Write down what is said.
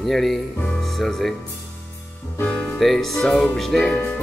Smělý slzy, ty jsou vždy.